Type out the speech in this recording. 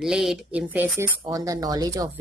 Laid emphasis on the knowledge of.